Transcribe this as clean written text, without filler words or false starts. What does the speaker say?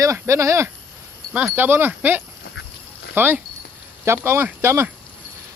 มาเบนมาเฮ้มา มาจับบอลมาเฮ้ ถอย จับกองมาจับมา